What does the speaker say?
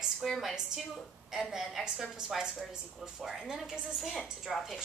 X squared minus 2, and then x squared plus y squared is equal to 4. And then it gives us a hint to draw a picture.